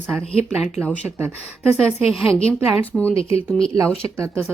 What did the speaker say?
हे प्लांट लावू शकतात. तसंच हे हँगिंग प्लांट्स म्हणून देखील तुम्ही लावू शकता. तसंच.